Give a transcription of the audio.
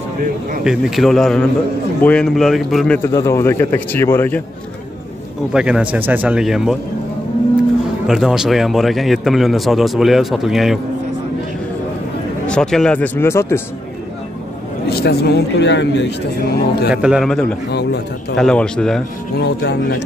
Endi kilolarini bo'yi endi bularniki 1 metr atrofida katta kichigi bor ekan. U pakanasi ham 80ligi ham bor. Birdan oshig'i ham bor ekan. 7 milliondan savdosi bo'lyapti, sotilgani yo'q. Sotganlaringiz necha milliondan sotdingiz? Ikkitasini 14,5 ga, ikkitasini 16,5. Kattalarimidi ular? Ha, ular katta. Tanlab olishdi-da. 16,5 dan.